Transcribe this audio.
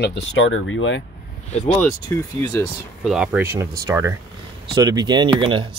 Of the starter relay, as well as two fuses for the operation of the starter. So to begin, you're going to